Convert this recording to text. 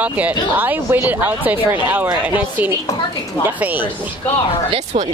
Rocket. I waited outside for an hour and I seen nothing. This one.